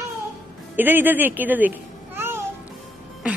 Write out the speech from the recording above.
इधर इधर देख, इधर देख।